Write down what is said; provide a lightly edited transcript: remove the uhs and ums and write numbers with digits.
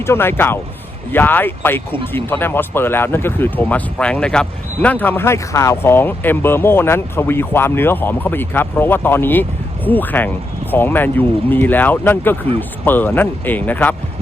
เจ้านายเก่า ย้ายไปคุมทีมท็อตแนมฮอสเปอร์แล้วนั่นก็คือโทมัสแฟรงค์นะครับ นั่นทำให้ข่าวของเอมเบอร์โมนั้นทวีความเนื้อหอมเข้าไปอีกครับ เพราะว่าตอนนี้คู่แข่งของแมนยูมีแล้วนั่นก็คือสเปอร์นั่นเองนะครับ